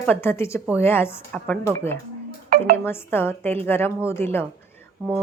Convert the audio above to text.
पद्धतीचे पोहे आज आपण बघूया. तिने मस्त तेल गरम होऊ दिलं.